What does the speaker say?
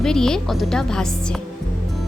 বেরিয়ে কতটা ভাসছে।